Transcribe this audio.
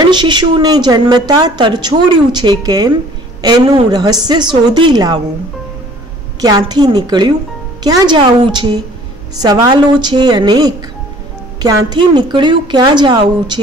શિશુને જન્મતા તરછોડ્યું છે કેમ, એનું રહસ્ય શોધી લાવો. ક્યાંથી નીકળ્યું, ક્યાં જાવું છે, સવાલો છે અનેક. ક્યાંથી નીકળ્યું, ક્યાં જાવું છે?